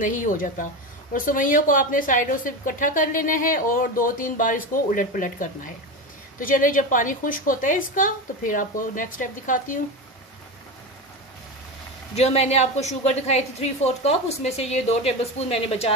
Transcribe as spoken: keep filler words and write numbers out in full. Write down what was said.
नहीं हो जाता। और सेवइयों को आपने साइडों से इकट्ठा कर लेना है और दो तीन बार इसको उलट पलट करना है। तो चलिए, जब पानी खुश्क होता है इसका तो फिर आपको नेक्स्ट स्टेप दिखाती हूँ। जो मैंने आपको शुगर दिखाई थी three fourth cup, उसमें से ये दो टेबल स्पून मैंने बचा।